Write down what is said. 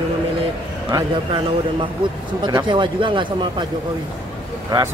Memilih Ganjar Pranowo dan Mahfud, sempat kecewa juga nggak sama Pak Jokowi?